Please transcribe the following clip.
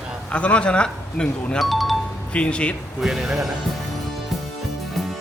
อาร์เซนอลชนะ 1-0 ครับ clean sheet คุยกันเลยแล้วกันนะ